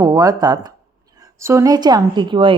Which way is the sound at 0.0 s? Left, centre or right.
Centre.